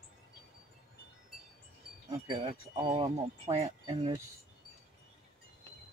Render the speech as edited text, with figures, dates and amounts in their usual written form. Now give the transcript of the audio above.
Okay, that's all I'm going to plant in this.